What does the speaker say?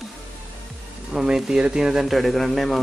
මම මේ තියලා තියෙන තැනට වැඩ කරන්නේ නෑ. මම.